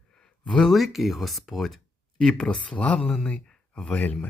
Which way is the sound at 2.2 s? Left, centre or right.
Centre.